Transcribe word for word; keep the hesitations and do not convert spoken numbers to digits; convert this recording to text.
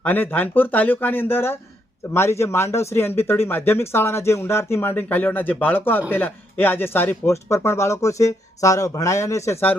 અને ધાનપુર તાલુકાની અંદર મારી જે માંડવ શ્રી એનબી તડી માધ્યમિક શાળાના જે ઉંડારથી માંડીને કાલિયાવાડના જે બાળકો આપેલા, એ આજે સારી પોસ્ટ પર પણ બાળકો છે, સારો ભણાયાને છે, સારું.